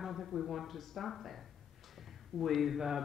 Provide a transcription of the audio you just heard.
Don't think we want to stop that. We've